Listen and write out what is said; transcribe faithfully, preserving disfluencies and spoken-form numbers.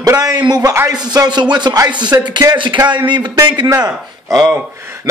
But I ain't moving ISIS, so with some ISIS at the cash, I ain't even thinking now. Oh.